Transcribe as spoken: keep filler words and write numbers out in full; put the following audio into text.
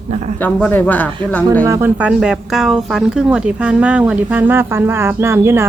นะคะ จำบ่ได้ว่าอาบอยู่หลังใด เพิ่นว่าเพิ่นฝันแบบเก่าฝันคืองวดที่ผ่านมางวดที่ผ่านมาฝันว่าอาบน้ำอยู่หน้า